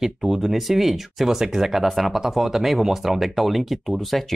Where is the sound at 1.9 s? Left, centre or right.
Centre.